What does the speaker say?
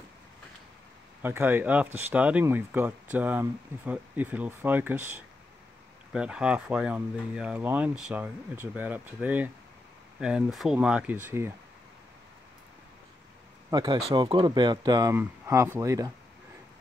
Okay, after starting we've got, if it'll focus, about halfway on the line, so it's about up to there, and the full mark is here. Okay, so I've got about half a litre.